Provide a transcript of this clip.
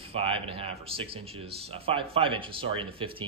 5.5 or 6 inches, 5 inches, sorry, in the 15.